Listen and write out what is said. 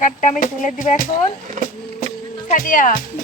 কার্ডটা আমি তুলে দিব এখন। সাদিয়া।